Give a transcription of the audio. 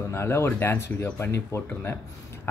ஒரு dance video பண்ணி போட்டிருந்தேன்.